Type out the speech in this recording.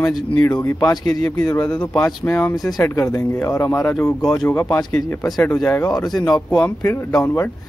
हमें नीड होगी। 5 kgf की ज़रूरत है तो 5 में हम इसे सेट कर देंगे और हमारा जो गॉज होगा 5 kgf पर सेट हो जाएगा और उसे नॉब को हम फिर डाउनवर्ड।